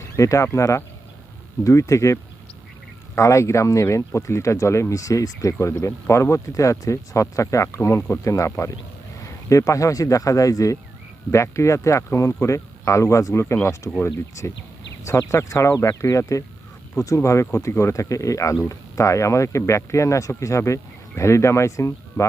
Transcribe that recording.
এটা আপনারা 2 থেকে 2.5 গ্রাম নেবেন, প্রতি লিটার জলে মিশিয়ে স্প্রে করে দেবেন। পরবর্তীতে আছে ছত্রাকে আক্রমণ করতে না পারে। এর পাশাপাশি দেখা যায় যে ব্যাকটেরিয়াতে আক্রমণ করে আলু গাছগুলোকে নষ্ট করে দিচ্ছে। ছত্রাক ছাড়াও ব্যাকটেরিয়াতে প্রচুরভাবে ক্ষতি করে থাকে এই আলুর। তাই আমাদেরকে ব্যাকটেরিয়া নাশক হিসাবে ভ্যালিডামাইসিন বা